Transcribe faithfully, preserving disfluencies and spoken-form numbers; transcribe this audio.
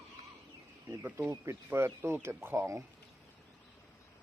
มีประตูปิดเปิดตู้เก็บของ